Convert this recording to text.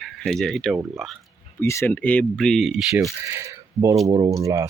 এই যে এটা ওল্লা, each and every ইসে বড় বড় ওল্লা।